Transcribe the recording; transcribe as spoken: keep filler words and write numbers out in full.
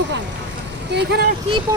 দোকান। তো এখানে আর কি?